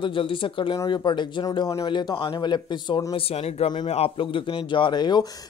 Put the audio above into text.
तो जल्दी से कर लेना। और ये प्रेडिक्शन वीडियो होने वाली है तो आने वाले एपिसोड में सियानी ड्रामे में आप लोग देखने जा रहे हो।